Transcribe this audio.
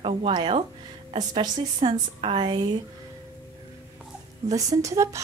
A while, especially since I listened to the